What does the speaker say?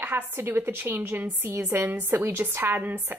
It has to do with the change in seasons that we just had in